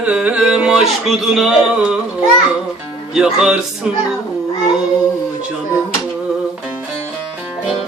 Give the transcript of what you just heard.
Aşk uduna yakarsın bu canıma.